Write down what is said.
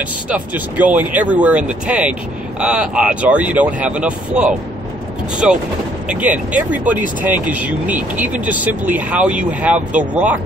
Stuff just going everywhere in the tank, odds are you don't have enough flow. So again, everybody's tank is unique, even just simply how you have the rock